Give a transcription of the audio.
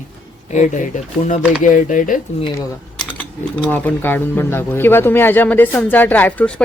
Air tight आहे, पूर्णपैकी air tight आहे. तुम्ही हे बघा, हे तुम्हाला आपण काढून पण दाखवू. किंवा तुम्ही याच्यामध्ये समजा ड्रायफ्रुट्स.